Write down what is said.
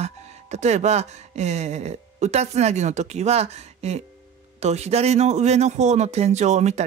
例えば、歌つなぎの時は、左の上の方の天井を見た。